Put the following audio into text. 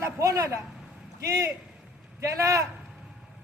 Phone आला की त्याला.